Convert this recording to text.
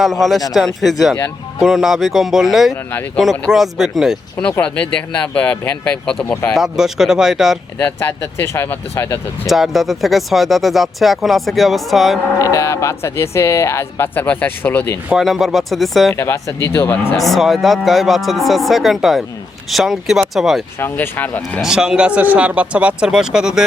Holstein Friesian, কোনো নাভি কম্বল নেই, কোনো ক্রস বিট নেই। কোনো ক্রস নেই। দেখ না ভ্যান পাইপ কত মোটা। দাঁত বয়স কয়টা ভাই এটার? এটা 4 দাঁত থেকে 6 মাত্র 6 দাঁত হচ্ছে। 4 দাঁতে থেকে 6 দাঁতে যাচ্ছে। এখন আছে কি অবস্থায়? এটা বাচ্চা দিয়েছে, আজ বাচ্চার বাচ্চা 16 দিন। কয় নাম্বার বাচ্চা দিছে? এটা বাচ্চা দ্বিতীয় বাচ্চা। 6 দাঁত গায়ে বাচ্চা দিছে সেকেন্ড টাইম। সঙ্গে কি বাচ্চা ভাই? সঙ্গে ষাঁড় বাচ্চা। সঙ্গে আছে ষাঁড় বাচ্চা। বাচ্চার বয়স কত দিন?